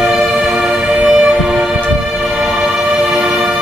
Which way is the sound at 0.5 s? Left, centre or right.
Right.